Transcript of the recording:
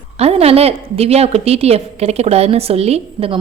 அதனால திவ்யாவுக்கு டிடிஎஃப் கிடைக்கக்கூடாதுன்னு சொல்லி இந்த